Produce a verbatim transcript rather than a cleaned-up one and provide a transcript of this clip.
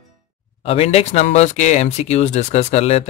अब index numbers के M C Qs discuss कर लेते।